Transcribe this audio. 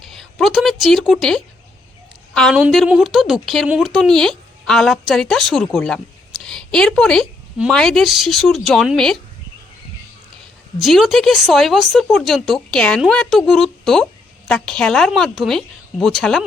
প্রথমে চিরকুটে আনন্দের মুহূর্ত, দুঃখের মুহূর্ত নিয়ে আলাপচারিতা শুরু করলাম। এরপরে মায়েদের শিশুর জন্মের 0 থেকে 6 বছর পর্যন্ত কেন এত গুরুত্ব তা খেলার মাধ্যমে বোঝালাম।